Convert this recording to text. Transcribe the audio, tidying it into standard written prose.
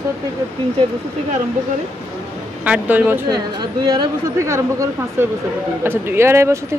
থেকে 3-4 বছর থেকে আরম্ভ করে 8-10 বছর। 2-2.5 বছর থেকে আরম্ভ করে 5-6 বছর পর্যন্ত। আচ্ছা, 2-2.5 বছর থেকে।